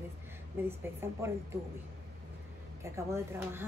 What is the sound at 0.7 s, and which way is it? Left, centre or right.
Speech, centre.